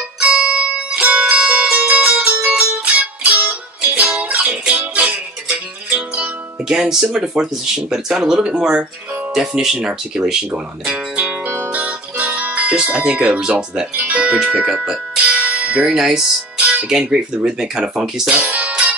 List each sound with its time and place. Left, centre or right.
0.3 s music: centre
1.6 s music: right
5.9 s speech: right
10.5 s guitar: right
12.4 s speech: right
13.9 s speech: right
15.3 s music: right
15.9 s speech: centre
16.5 s music: right
16.9 s speech: centre
18.3 s music: right